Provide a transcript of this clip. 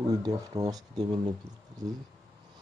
D'influence ki te mennen pitit li.